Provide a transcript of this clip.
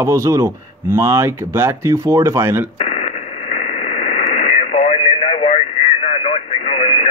Zulu. Mike, back to you for the final. Yeah, fine then, no worries. Yeah, no, nice signal, and